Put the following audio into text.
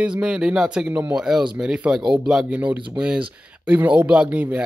Is, man, they not taking no more L's, man. They feel like Oblock getting all these wins. Even Oblock didn't even